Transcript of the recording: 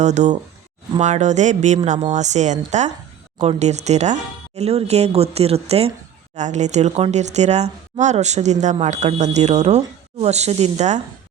ಮಾಡೋದೇ ಭೀಮನ ಅಮಾವಾಸ್ಯೆ ಅಂತ ಕೊಂಡಿರ್ತೀರ. ಕೆಲವ್ರಿಗೆ ಗೊತ್ತಿರುತ್ತೆ, ಈಗಾಗಲೇ ತಿಳ್ಕೊಂಡಿರ್ತೀರ. ಸುಮಾರು ವರ್ಷದಿಂದ ಮಾಡ್ಕೊಂಡು ಬಂದಿರೋರು ವರ್ಷದಿಂದ.